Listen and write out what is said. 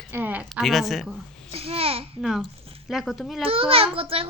এক। ঠিক আছে। হ্যাঁ। নাও লেখো, তুমি লেখো। কোথায়?